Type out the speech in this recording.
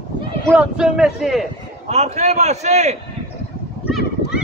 Murat sönmesin. Arkaya bak Hüseyin.